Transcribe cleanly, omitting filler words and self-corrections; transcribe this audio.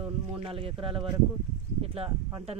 3-4 ఎకరాల వరకు ఇట్లా పంట.